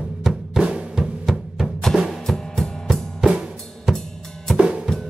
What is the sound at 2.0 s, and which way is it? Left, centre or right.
Music, centre.